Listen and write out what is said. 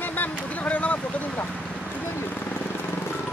Ma'am उधर खड़े होना, मैं फोटो दूंगा। ठीक है जी।